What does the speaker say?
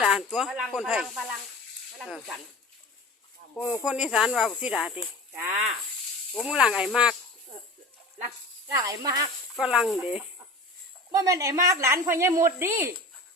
ดาตัว ฝรั่ง คนไทย ฝรั่งฝรั่งฝรั่งคือกัน คนอีสานว่าบักสีดาติ จ้า โอ้มึงล่างไอ้มาก ล่างไอ้มาก ฝรั่งเด้ บ่แม่นไอ้มากหลานพ่อใหญ่หมดดิ